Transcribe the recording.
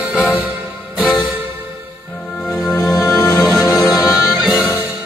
(no speech)